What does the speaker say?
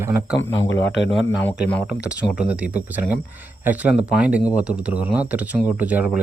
வணக்கம், நான் உங்கள் வாட்டர் நாமக்கல் மாவட்டம் திருச்செங்கோட்டு வந்து தீபக் பேசுகிறேங்க. ஆக்சுவலாக அந்த பாயிண்ட் எங்கே பார்த்து கொடுத்துருக்குறோன்னா, திருச்செங்கோட்டு ஜாடபாளையம்.